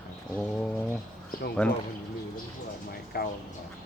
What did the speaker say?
โอ้ โรงครัวเพิ่นมีโรงครัวไม้เก่าบ่